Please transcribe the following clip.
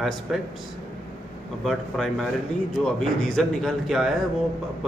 Aspects, but primarily जो अभी reason निकल के आया है वो।